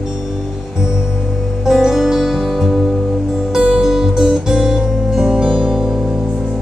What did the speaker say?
(no speech)